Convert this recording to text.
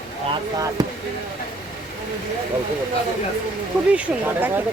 খুবই সুন্দর দেখেন।